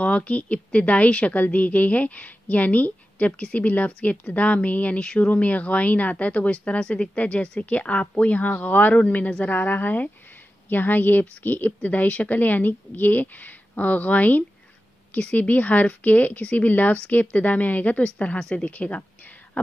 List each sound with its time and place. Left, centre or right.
0.0 s a woman's voice: left
18.4 s a woman's voice: centre
18.7 s a woman's voice: left
19.6 s a sound: left